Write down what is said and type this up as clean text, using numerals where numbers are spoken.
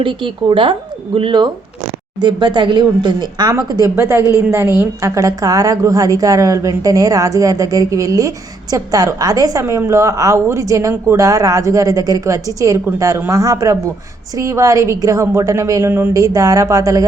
కూడా గుళ్ళో దెబ్బ తగిలి ఉంటుంది. ఆమెకు దెబ్బ తగిలిందని అక్కడ కారాగృహ అధికారులు వెంటనే రాజుగారి దగ్గరికి వెళ్ళి చెప్తారు. అదే సమయంలో ఆ ఊరి జనం కూడా రాజుగారి దగ్గరికి వచ్చి చేరుకుంటారు. మహాప్రభు, శ్రీవారి విగ్రహం బొటనవేలు నుండి ధారాపాతలుగా.